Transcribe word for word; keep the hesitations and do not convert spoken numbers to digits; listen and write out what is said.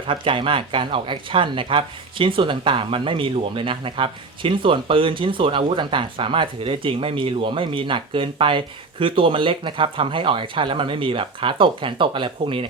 ประทับใจมากการออก action นะครับชิ้นส่วนต่างๆ มันไม่มีหลวมเลยนะนะครับชิ้นส่วนปืนชิ้นส่วนอาวุธต่างๆ สามารถถือได้จริง ไม่มีหลวมไม่มีหนักเกินไป คือตัวมันเล็กนะครับทำให้ออก action แล้วมันไม่มีแบบขาตกแขนตกอะไรพวกนี้นะ